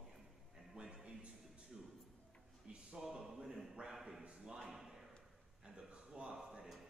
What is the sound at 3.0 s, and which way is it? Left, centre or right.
Speech, centre.